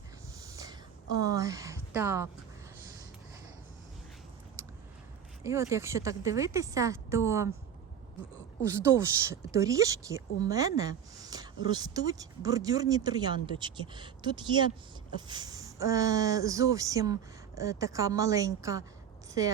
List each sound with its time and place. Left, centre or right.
0.4 s a sound: centre
1.2 s a woman's voice: centre
5.4 s speech: centre
8.7 s speech: centre